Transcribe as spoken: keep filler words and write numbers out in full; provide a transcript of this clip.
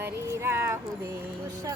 राहू दे.